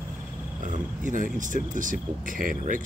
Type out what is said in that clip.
You know, instead of the simple CanRx